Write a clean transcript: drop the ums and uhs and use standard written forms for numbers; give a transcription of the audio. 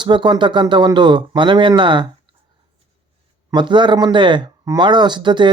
ಬೇಕು ಅಂತಕ್ಕಂಥ ಒಂದು ಮನವಿಯನ್ನು ಮತದಾರರ ಮುಂದೆ ಮಾಡೋ ಸಿದ್ಧತೆ.